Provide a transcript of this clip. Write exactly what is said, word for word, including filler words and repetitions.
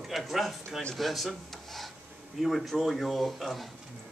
A graph kind of person, you would draw your um,